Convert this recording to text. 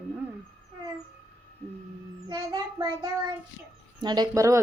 ನಡ್ಯಕ್ಕೆ ಬರವಲ್ತು.